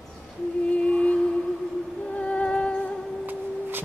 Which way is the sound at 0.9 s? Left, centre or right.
Left.